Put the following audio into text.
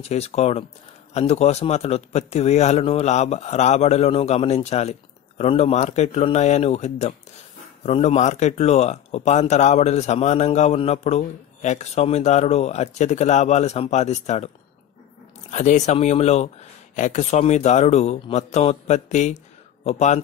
చేసుకోవడం. అందుకోసం అతడు ఉత్పత్తి వ్యయాలను, రాబడులను గమనించాలి. రెండు మార్కెట్లున్నాయని ఊహిద్దాం. రెండు మార్కెట్లు ఉపాంత రాబడులు సమానంగా ఉన్నప్పుడు ఏకస్వామ్యదారుడు అత్యధిక లాభాలు సంపాదిస్తాడు. అదే సమయంలో ఏకస్వామ్యదారుడు మొత్తం ఉత్పత్తి ఉపాంత